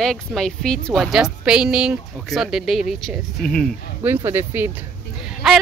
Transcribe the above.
Legs, my feet were just paining. So the day reaches. Going for the feed. I